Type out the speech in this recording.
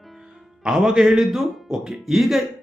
ಆವಾಗ ಹೇಳಿದ್ದು ಓಕೆ. ಈಗ.